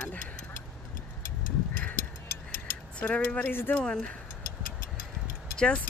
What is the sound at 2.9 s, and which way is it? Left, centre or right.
Speech, left.